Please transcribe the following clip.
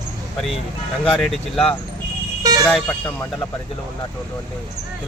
మరి రంగారెడ్డి జిల్లా ఇబ్రాహీంపట్నం మండల పరిధిలో ఉన్నటువంటి.